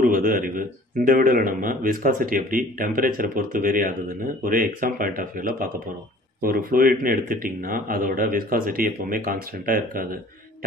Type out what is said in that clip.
கூறுவது அறிவு. இந்த வீடியோவில் நம்ம விஸ்காசிட்டி எப்படி டெம்பரேச்சரை பொறுத்து வேரி ஆகுதுன்னு ஒரு exam point of வியூவில் பார்க்க போகிறோம். ஒரு ஃப்ளூயிட்னு எடுத்துட்டிங்கன்னா அதோட விஸ்காசிட்டி எப்போவுமே கான்ஸ்டண்ட்டாக இருக்காது.